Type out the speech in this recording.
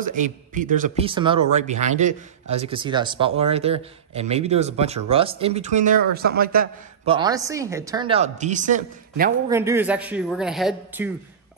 There's a piece of metal right behind it, as you can see that spot weld right there, and maybe there was a bunch of rust in between there or something like that. But honestly, it turned out decent. Now what we're gonna do is actually we're gonna head to